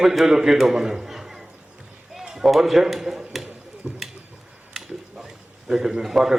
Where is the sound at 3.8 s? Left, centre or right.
Centre.